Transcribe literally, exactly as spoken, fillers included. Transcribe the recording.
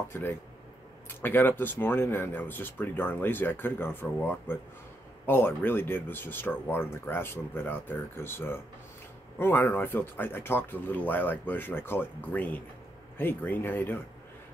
Today. I got up this morning and I was just pretty darn lazy. I could have gone for a walk, but all I really did was just start watering the grass a little bit out there because, uh, oh, I don't know. I feel I, I talked to the little lilac bush and I call it Green. Hey, Green, how you doing?